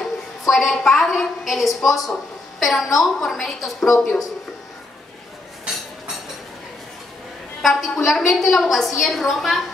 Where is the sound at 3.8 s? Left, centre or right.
Left.